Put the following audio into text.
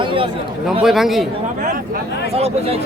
90 ভাঙ্গি।